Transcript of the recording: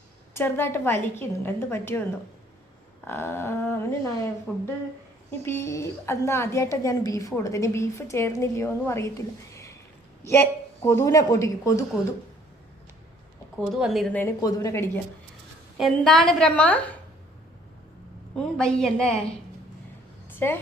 ചെറുതായിട്ട് വലിക്കുന്നുണ്ട്, എന്ത് പറ്റിയോ എന്തോ. അവന് ഫുഡ് ഇനി അന്ന് ആദ്യമായിട്ടാണ് ഞാൻ ബീഫ് കൊടുത്തത്. ഇനി ബീഫ് ചേർന്നില്ലയോ എന്നും അറിയത്തില്ല. കൊതുവിനെ പൊട്ടിക്കും. കൊതു കൊതു കൊതു വന്നിരുന്നതിന് കൊതുവിനെ കടിക്കുക. എന്താണ് ബ്രഹ്മ? വയ്യല്ലേ? ചേ.